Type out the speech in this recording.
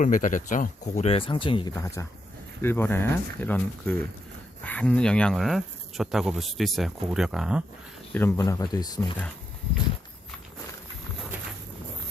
매달렸죠. 고구려의 상징이기도 하죠. 일본에 이런 그 많은 영향을 줬다고 볼 수도 있어요. 고구려가 이런 문화가 되어 있습니다.